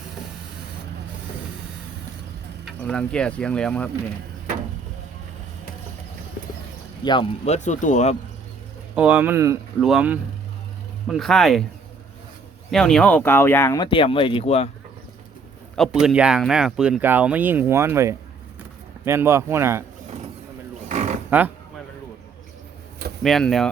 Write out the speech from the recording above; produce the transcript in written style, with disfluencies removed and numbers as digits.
กำลังแก้เสียงแหลมครับนี่ ย่ำเบิดสู่ตู้ครับ เพราะว่ามันหลวม มันคาย แนวนี้เฮาเอากาวยางมาเตรียมไว้ดีกว่า เอาปืนยางนะ ปืนกาวมายิงหัวมันไว้ แม่นบ่หัวหน้า มันหลุด ฮะ ไม่ มันหลุด แม่นแล้ว